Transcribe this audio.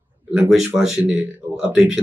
Language version တွေဟို update ဖြစ်။